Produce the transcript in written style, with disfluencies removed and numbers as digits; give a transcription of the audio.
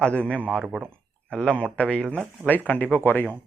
அதுவுமே மாறுபடும். நல்லா மொட்டை வெயில்னா லைஃப் கண்டிப்பாக குறையும்.